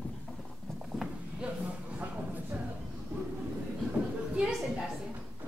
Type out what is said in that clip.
Dios, no, ¿Quiere sentarse?